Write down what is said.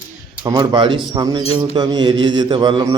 আমার বাড়ির সামনে যেহেতু আমি এড়িয়ে যেতে পারলাম না।